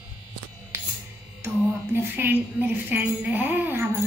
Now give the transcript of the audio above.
तो अपने फ्रेंड, मेरे फ्रेंड है, हम।